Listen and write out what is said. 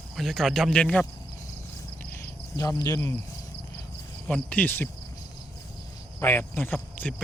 บรรยากาศยามเย็นครับ ยามเย็น วันที่ 18 นะครับ